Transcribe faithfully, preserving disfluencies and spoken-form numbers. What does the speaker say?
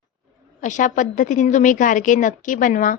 अशा पद्धतीने तुम्ही घारगे नक्की बनवा.